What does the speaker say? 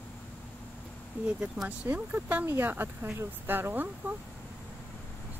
Едет машинка там, я отхожу в сторонку.